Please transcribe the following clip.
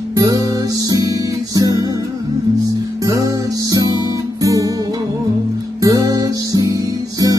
The seasons, a song for the seasons.